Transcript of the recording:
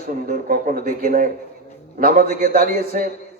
সুন্দর কখনো দেখি নাই। নামাজে গিয়ে দাঁড়িয়েছে।